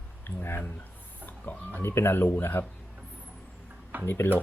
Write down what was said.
งาน กล่องอันนี้เป็นอลูนะครับ อันนี้เป็นโล